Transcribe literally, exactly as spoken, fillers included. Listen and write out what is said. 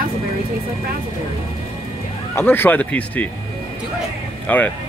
Raspberry tastes like raspberry. I'm gonna try the peace tea. Do it. All right.